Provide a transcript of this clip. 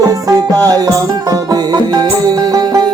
সীতায় অন্তরে।